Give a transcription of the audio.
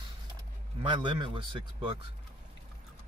My limit was $6.